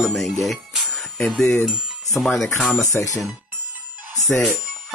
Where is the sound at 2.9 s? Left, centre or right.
Left.